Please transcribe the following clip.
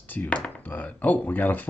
Too, but oh, we got a